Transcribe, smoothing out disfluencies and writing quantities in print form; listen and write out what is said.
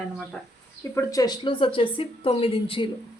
అనమాట. ఇప్పుడు chest loose వచ్చేసి 9 ఇంచీలు.